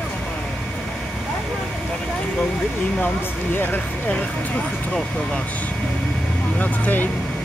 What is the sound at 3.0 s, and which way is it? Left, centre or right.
Speech, left.